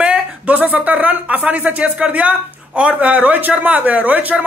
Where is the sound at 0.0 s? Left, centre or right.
Right.